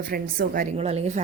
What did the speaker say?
ഫ്രണ്ട്സോ കാര്യങ്ങളോ അല്ലെങ്കിൽ.